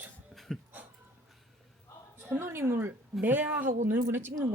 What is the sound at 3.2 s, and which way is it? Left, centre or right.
Speech, right.